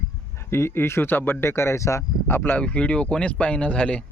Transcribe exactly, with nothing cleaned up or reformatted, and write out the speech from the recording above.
इ इशूचा birthday करायचा, आपला video कोणीच पाहिना झाले.